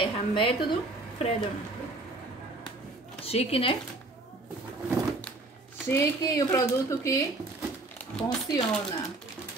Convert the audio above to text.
Método Fredon. Chique, né? Chique e o produto que funciona.